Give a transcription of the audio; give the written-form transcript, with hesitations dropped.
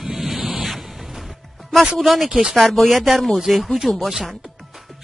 مسئولان کشور باید در موضع هجوم باشند.